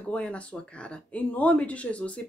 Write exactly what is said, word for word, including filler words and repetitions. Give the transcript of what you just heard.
Vergonha na sua cara, em nome de Jesus. E